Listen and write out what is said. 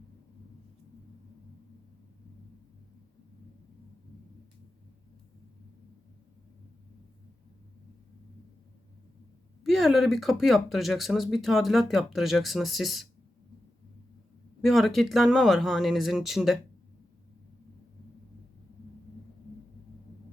Bir yerlere bir kapı yaptıracaksınız, bir tadilat yaptıracaksınız siz. Bir hareketlenme var hanenizin içinde.